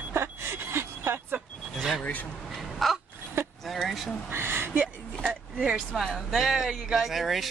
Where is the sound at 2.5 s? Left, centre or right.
Centre.